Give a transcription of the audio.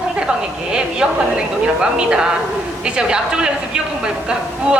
상대방에게 위협하는 행동이라고 합니다. 이제 우리 앞쪽을 향해서 위협 한번 해볼까? 우와.